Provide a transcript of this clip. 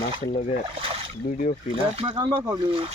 মাছের লগে video free না। কামবা কবি।